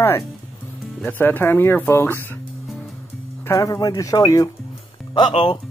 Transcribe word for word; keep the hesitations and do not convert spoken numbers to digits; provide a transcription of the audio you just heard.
Alright, it's that time of year, folks. Time for me to show you. Uh-oh.